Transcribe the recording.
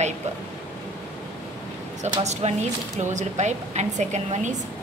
Pipe. So first one is closed pipe and second one is